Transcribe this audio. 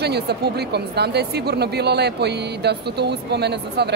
Sa publikom, znam da je sigurno bilo lepo i da su to uspomene za sva vremena.